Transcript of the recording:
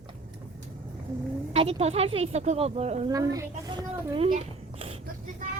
아직 더 살 수 있어. 그거 뭘 얼마나. 내가 손으로 줄게.